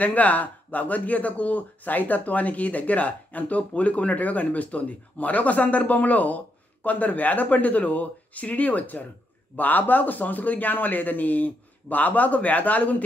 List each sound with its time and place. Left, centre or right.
0.0 s speech: left